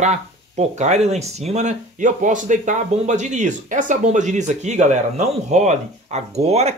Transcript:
Para pocar ele lá em cima, né? E eu posso deitar a bomba de liso. Essa bomba de liso aqui, galera, não role. Agora.